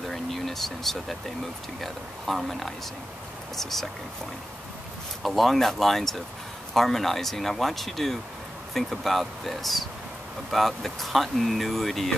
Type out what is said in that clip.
In unison so that they move together, harmonizing. That's the second point. Along that lines of harmonizing, I want you to think about this, about the continuity.